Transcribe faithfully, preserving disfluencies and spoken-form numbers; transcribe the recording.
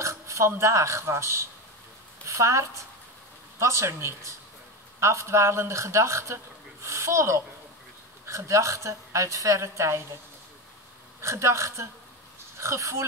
Vandaag was. Vaart was er niet. Afdwalende gedachten volop. Gedachten uit verre tijden. Gedachten, gevoelens.